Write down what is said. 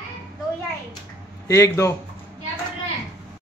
दो या एक। एक दो। क्या पढ़ रहे हैं?